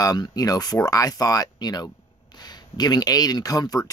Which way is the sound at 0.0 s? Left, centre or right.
Left.